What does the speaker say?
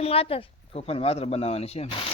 માતર. ફોફાની માત્ર બનાવવાની છે.